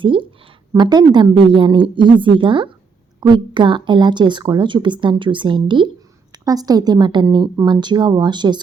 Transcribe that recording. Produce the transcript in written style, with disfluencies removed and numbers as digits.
Mutton dum biryani ఈజీగా క్విక్గా ఎలా చేసుకోవాలో చూపిస్తాను, చూసేయండి. ఫస్ట్ అయితే మటన్ని మంచిగా వాష్.